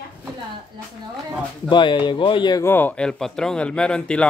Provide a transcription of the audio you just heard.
Vaya, llegó el patrón, el mero entilado.